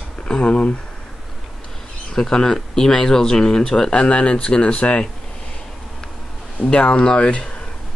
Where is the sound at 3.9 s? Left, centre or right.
Left.